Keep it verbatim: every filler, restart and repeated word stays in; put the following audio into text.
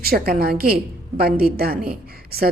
ಶಿಕ್ಷಕನಾಗಿ ಬಂದಿದ್ದಾನೆ.